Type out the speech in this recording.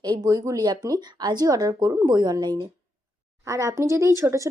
এই বইগুলি আপনি আজই অর্ডার করুন বই অনলাইনে। আর আপনি যদি এই ছোটো ছোটো